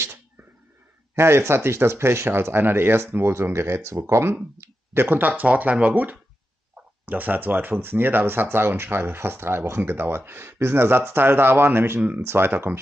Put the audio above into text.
Ja, jetzt hatte ich das Pech, als einer der ersten wohl so ein Gerät zu bekommen. Der Kontakt zur Hotline war gut. Das hat soweit funktioniert, aber es hat sage und schreibe fast 3 Wochen gedauert, bis ein Ersatzteil da war, nämlich ein zweiter Computer.